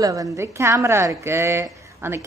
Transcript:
வந்து கேமரா இருக்கு. அந்த.